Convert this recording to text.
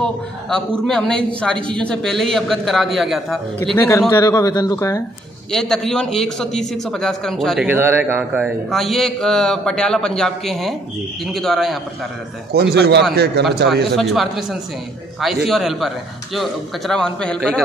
पूर्व में हमने इन सारी चीज़ों से पहले ही अवगत करा दिया गया था। कितने कर्मचारियों का वेतन रुका है? ये तकरीबन 130-150 कर्मचारी। ठेकेदार है, कहाँ का है? हाँ, ये पटियाला पंजाब के हैं जिनके द्वारा यहाँ पर कार्यरत है। कौन से विभाग के कर्मचारी है? स्वच्छ भारत मिशन से हैं, आईसी और हेल्पर हैं, जो कचरा वाहन पे हेल्पर है।